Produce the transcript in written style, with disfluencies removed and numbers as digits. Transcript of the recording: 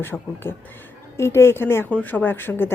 সকলকে। এইটা এখানে এখন সবাই একসঙ্গে।